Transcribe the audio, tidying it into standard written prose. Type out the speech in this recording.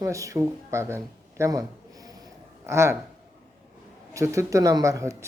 সুখ পাবেন, কেমন? আর চতুর্থ নাম্বার হচ্ছে।